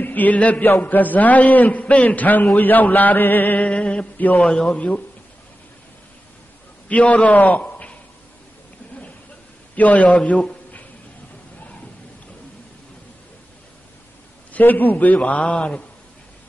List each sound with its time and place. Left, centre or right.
0.0 s mantra: left
0.7 s a man's voice: left
3.6 s a man's voice: left
4.7 s a man's voice: left
6.9 s a man's voice: left
9.8 s a man's voice: left
10.2 s a sound: left
14.5 s a man's voice: left